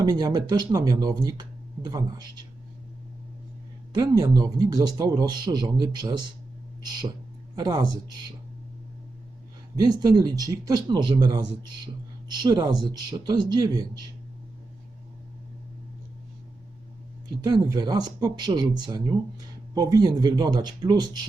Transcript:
Zamieniamy też na mianownik 12. Ten mianownik został rozszerzony przez 3 razy 3. Więc ten licznik też mnożymy razy 3. 3 razy 3 to jest 9. I ten wyraz po przerzuceniu powinien wyglądać plus 3.